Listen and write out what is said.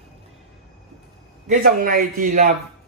Cái dòng này thì là